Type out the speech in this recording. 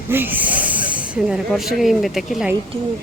എന്താ പറയുക, കുറച്ച് കഴിയുമ്പോഴത്തേക്ക് ലൈറ്റിങ്.